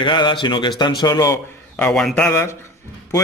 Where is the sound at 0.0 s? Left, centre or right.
Left.